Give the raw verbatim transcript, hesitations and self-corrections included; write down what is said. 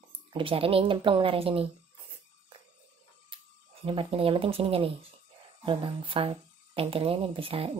Udah besar ini nyemplung dari sini. Sini empat mili, yang penting sini nih. Lubang valve pentilnya ini bisa.